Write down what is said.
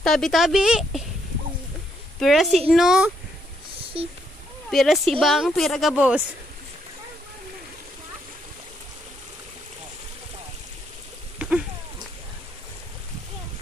Tabi-tabi. Pira si no. Pira si bang, pira gabos.